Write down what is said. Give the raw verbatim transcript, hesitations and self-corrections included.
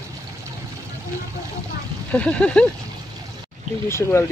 Wishing well.